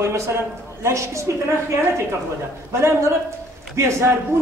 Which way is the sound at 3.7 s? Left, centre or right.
Right.